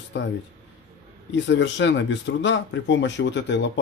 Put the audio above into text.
Ставить. И совершенно без труда при помощи вот этой лопаты.